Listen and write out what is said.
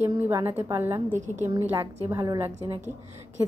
কেমনি বানাতে পারলাম, দেখে কেমনি লাগছে, ভালো লাগছে নাকি।